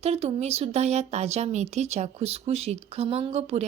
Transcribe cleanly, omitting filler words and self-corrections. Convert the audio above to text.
तर तुम्ही सुद्धा या ताज्या मेथीच्या खुसखुशीत खमंग पुऱ्या.